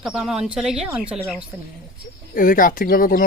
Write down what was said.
তারপর আমার অঞ্চলে গিয়ে অঞ্চলে ব্যবস্থা নিয়ে গেছি। এদেরকে আর্থিকভাবে কোনো